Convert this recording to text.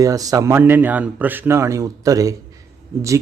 सामान्य ज्ञान प्रश्न आणि उत्तरे.